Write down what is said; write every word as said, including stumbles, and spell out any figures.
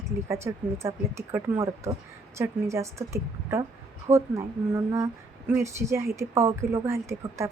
घातली का चटणीचं आपल्या तिखट मरतं, चटणी जास्त तिखट होत नाही. म्हणून मिरची जी आहे ती पाव किलो घालते फक्त.